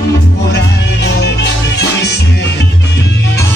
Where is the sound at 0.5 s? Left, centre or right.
Left.